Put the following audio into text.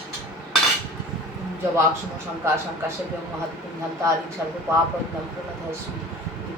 জবাকুসুম শঙ্কাশং কাশ্যপ্যং মহাদ্যুতিং ধন্তারিং সর্বপাপঘ্नं প্রণতোऽস্মি।